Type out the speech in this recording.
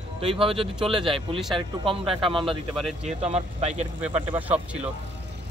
তো এইভাবে যদি চলে যায়, পুলিশ আর একটু কম টাকা মামলা দিতে পারে, যেহেতু আমার বাইকের পেপার টেপার সব ছিল।